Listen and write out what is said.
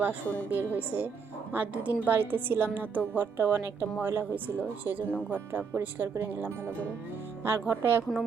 বাসন বের হয়েছে। আর দুদিন বাড়িতে ছিলাম না, তো ঘরটাও অনেকটা ময়লা হয়েছিল, সেজন্য ঘরটা পরিষ্কার করে নিলাম ভালো করে। আর ঘরটা এখনও।